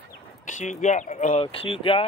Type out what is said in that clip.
Cute guy.